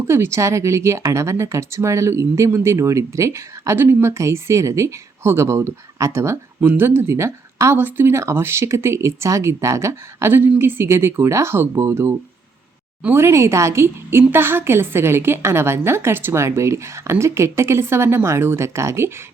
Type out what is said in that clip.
ವಿಚಾರಗಳಿಗೆ ಹಣವನ್ನು ಖರ್ಚು ಮಾಡಲು ಹಿಂದೆ ಮುಂದೆ ನೋಡಿದರೆ ಅದು ನಿಮ್ಮ ಕೈ ಸೇರದೆ ಹೋಗಬಹುದು, ಅಥವಾ ಮುಂದೊಂದು ದಿನ ಆ ವಸ್ತುವಿನ ಅವಶ್ಯಕತೆ ಹೆಚ್ಚಾಗಿದ್ದಾಗ ಅದು ನಿಮಗೆ ಸಿಗದೆ ಕೂಡ ಹೋಗ್ಬೋದು. ಮೂರನೆಯದಾಗಿ, ಇಂತಹ ಕೆಲಸಗಳಿಗೆ ಹಣವನ್ನು ಖರ್ಚು ಮಾಡಬೇಡಿ. ಅಂದರೆ ಕೆಟ್ಟ ಕೆಲಸವನ್ನು ಮಾಡುವುದಕ್ಕಾಗಿ.